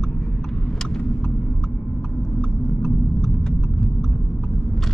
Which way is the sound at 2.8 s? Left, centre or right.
Centre.